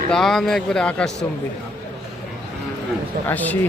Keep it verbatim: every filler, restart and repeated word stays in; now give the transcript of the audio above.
দাম একবারে আকাশচুম্বী, আশি।